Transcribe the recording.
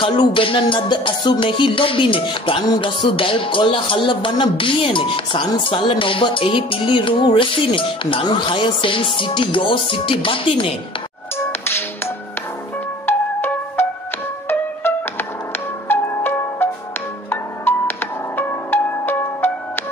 කළු වෙන නද ඇසුමෙහි ලොබිනේ. රන් රසු දැල් කොළ හලවන බියනේ. සංසල නොව එහි පිළිරූ රසිනේ. නන් හය සෙන් සිටි යෝ සිටි බතිනේ.